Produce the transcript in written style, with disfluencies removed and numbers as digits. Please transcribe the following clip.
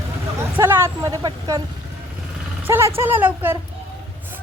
चला आतमध्ये पटकन, चला चला लवकर.